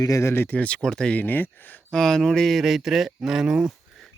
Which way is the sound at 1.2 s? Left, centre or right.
Left.